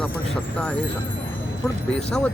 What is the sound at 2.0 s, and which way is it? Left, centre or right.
Speech, centre.